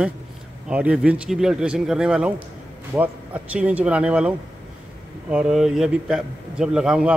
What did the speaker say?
और ये विंच की भी अल्ट्रेशन करने वाला हूँ, बहुत अच्छी विंच बनाने वाला हूँ। और ये अभी जब लगाऊंगा।